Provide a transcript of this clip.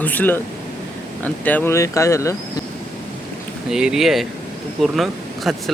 घुसलं आणि त्यामुळे काय झालं, एरिया आहे तो पूर्ण खचला.